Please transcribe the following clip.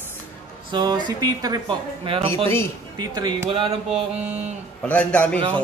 So, si T3 po. Meron T3. Po T3. Wala lang po akong Wala tayong dami. So,